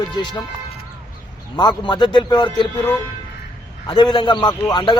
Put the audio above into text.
చేసినాం. మాకు మద్దతు తెలిపేవారు తెలిపిరు. అదేవిధంగా మాకు అండగా.